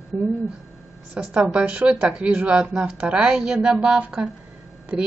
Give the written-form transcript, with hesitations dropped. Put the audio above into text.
Состав большой, так, вижу 1/2 Е добавка,